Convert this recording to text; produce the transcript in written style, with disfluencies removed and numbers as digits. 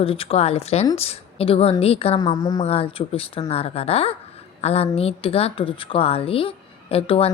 తుడుచుకోవాలి friends. ఇదిగోండి ఇక్కడ మా అమ్మమ్మ గారు చూపిస్తున్నారు కదా, అలా నీట్గా తుడుచుకోవాలి. ఎటువంటి.